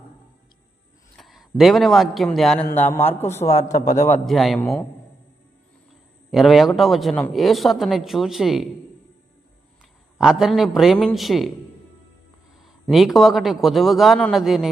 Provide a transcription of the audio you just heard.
దేవుని వాక్యం ధ్యానిందాం. మార్కు సువార్త 10వ అధ్యాయము 21వ వచనం. యేసు అతన్ని చూచి అతనిని ప్రేమించి, నీకు ఒకటి కొదువుగానున్నది.